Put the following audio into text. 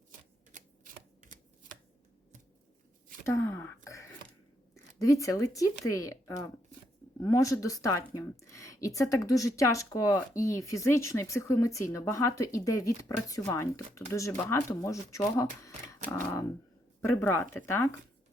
Так. Дивіться, летіти може достатньо. І це так дуже тяжко і фізично, і психоемоційно. Багато іде відпрацювань. Тобто дуже багато можуть чого прибрати, так?